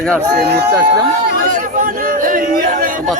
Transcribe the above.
এই মুহূর্তে আসলাম।